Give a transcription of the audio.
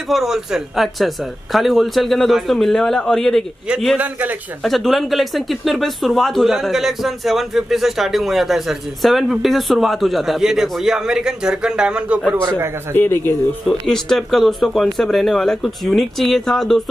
For wholesale. अच्छा sir, खाली wholesale के अंदर दोस्तों मिलने वाला। और ये देखिए, ये दुल्हन कलेक्शन। अच्छा, दुल्हन कलेक्शन कितने रुपए से शुरुआत हो जाता है? कलेक्शन 750 से स्टार्टिंग हो जाता है सर जी। 750 से शुरुआत हो जाता है। ये देखो, ये अमेरिकन झरकन डायमंड के ऊपर वर्क आएगा सर। ये देखिए दोस्तों, इस टाइप का दोस्तों कॉन्सेप्ट रहने वाला है। कुछ यूनिक चाहिए था दोस्तों।